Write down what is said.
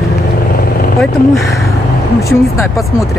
Поэтому, в общем, не знаю, посмотрим.